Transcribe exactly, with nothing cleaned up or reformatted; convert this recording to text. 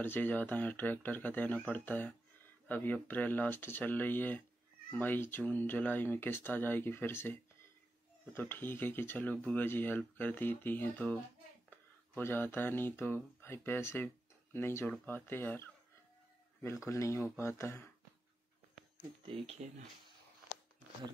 खर्चे ज़्यादा हैं, ट्रैक्टर का देना पड़ता है। अभी अप्रैल लास्ट चल रही है, मई जून जुलाई में किस्त आ जाएगी फिर से। तो ठीक है कि चलो बुआ जी हेल्प कर देती हैं तो हो जाता है, नहीं तो भाई पैसे नहीं जोड़ पाते यार, बिल्कुल नहीं हो पाता है। देखिए ना घर।